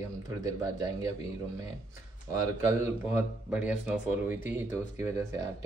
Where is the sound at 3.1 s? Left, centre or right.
Centre.